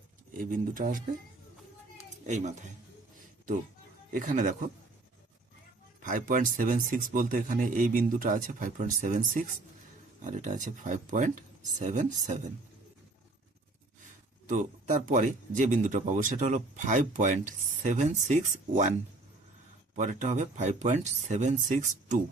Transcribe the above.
এই বিন্দুটা আসবে এই মাথায়। তো এখানে দেখো, 5.76 বলতে এখানে এই বিন্দুটা আছে 5.76, আর এটা আছে 5.77। তো তারপরে যে বিন্দুটা পাবো সেটা হলো 5.761, পরেরটা হবে 5.762।